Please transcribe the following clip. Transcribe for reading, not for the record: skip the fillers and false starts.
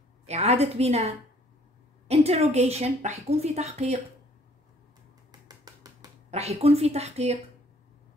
إعادة بناء، interrogation، راح يكون في تحقيق، راح يكون في تحقيق.